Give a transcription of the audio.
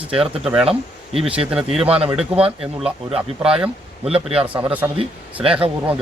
ചേർത്തിട്ട് വേണം ഈ വിഷയത്തിന് തീരുമാനമെടുക്കുവാൻ എന്നുള്ള ഒരു അഭിപ്രായം മുല്ലപ്പെരിയാർ സമരസമിതി സ്നേഹപൂർവ്വം.